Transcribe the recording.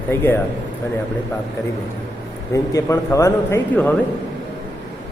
થઈ ગયા અને આપણે પાપ કરી બેઠા. એમ કે પણ થવાનું થઈ ગયું હવે.